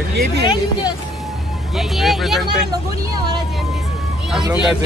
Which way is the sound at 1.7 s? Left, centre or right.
Centre.